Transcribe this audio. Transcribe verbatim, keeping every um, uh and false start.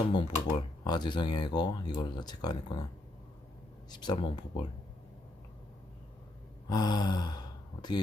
번 보벌. 아, 죄송해요. 이거 이걸 다 체크 안 했구나. 십삼 번 보벌. 아, 어떻게.